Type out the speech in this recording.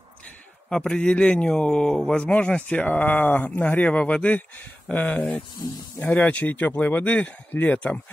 Определению возможности нагрева воды, горячей и теплой воды летом.